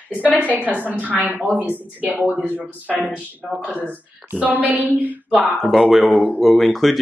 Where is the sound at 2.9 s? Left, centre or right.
Centre.